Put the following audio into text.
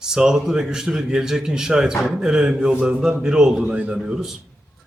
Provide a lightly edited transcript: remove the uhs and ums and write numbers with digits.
Sağlıklı ve güçlü bir gelecek inşa etmenin en önemli yollarından biri olduğuna inanıyoruz.